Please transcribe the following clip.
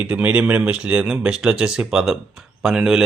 ఇటు medium medium బెస్ట్లు జరిగింది. బెస్ట్లు వచ్చేసి 12,000.